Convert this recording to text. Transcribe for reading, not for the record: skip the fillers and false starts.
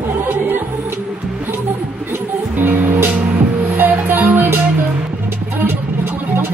Every time we break up.